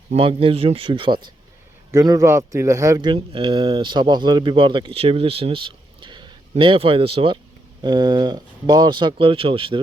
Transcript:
Magnezyum sülfat. Gönül rahatlığıyla her gün sabahları bir bardak içebilirsiniz. Neye faydası var? Bağırsakları çalıştırır.